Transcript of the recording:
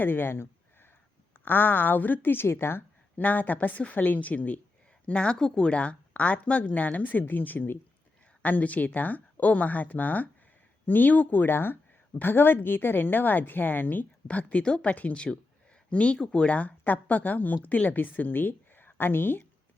చదివాను. ఆ ఆవృత్తి చేత నా తపస్సు ఫలించింది. నాకు కూడా ఆత్మజ్ఞానం సిద్ధించింది. అందుచేత ఓ మహాత్మా, నీవు కూడా భగవద్గీత 2వ అధ్యాయాన్ని భక్తితో పఠించు. నీకు కూడా తప్పక ముక్తి లభిస్తుంది అని.